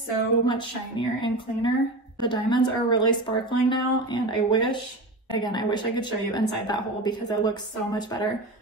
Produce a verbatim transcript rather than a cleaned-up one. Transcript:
So much shinier and cleaner. The diamonds are really sparkling now, and I wish, again, I wish I could show you inside that hole because it looks so much better.